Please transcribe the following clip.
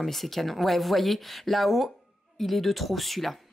Mais c'est canon. Ouais, vous voyez, là-haut, il est de trop celui-là.